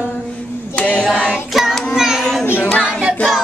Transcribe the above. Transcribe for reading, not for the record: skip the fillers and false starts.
Daylight come and we wanna go.